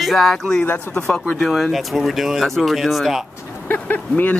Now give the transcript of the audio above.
Exactly. That's what the fuck we're doing. That's what we're doing. That's what we're doing. Stop. Me and